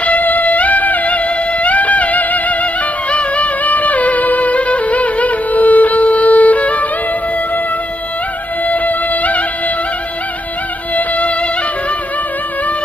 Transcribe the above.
(no speech)